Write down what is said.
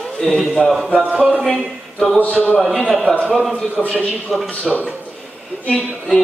Na Platformę, to głosowała nie na Platformę, tylko przeciwko PiS-owi. I